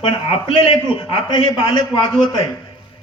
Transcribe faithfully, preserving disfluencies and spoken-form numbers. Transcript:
पण आपलं लेकरू आता हे बालक वाजवत आहे.